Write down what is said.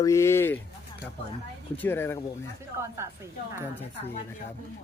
วีครับผมคุณชื่ออะไรนะครับผมเนี่ย ชื่อกรศศิค่ะ กรศักดิ์ศรีนะครับ